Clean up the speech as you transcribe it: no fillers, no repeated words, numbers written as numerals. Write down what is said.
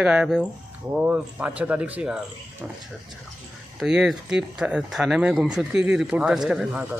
गायब है वो? वो 5-6 तारीख से गायब है। अच्छा, तो ये इसकी थाने में गुमशुदगी की रिपोर्ट दर्ज कर रहे हैं? हाँ।